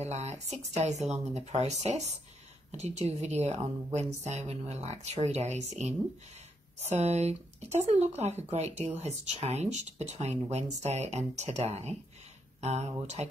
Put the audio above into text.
Like 6 days along in the process. I did do a video on Wednesday when we're like 3 days in. So it doesn't look like a great deal has changed between Wednesday and today. We'll take